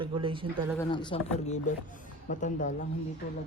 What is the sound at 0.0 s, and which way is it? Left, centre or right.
Speech, centre.